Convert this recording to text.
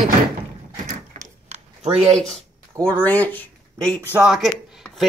3/8 1/4 inch deep socket.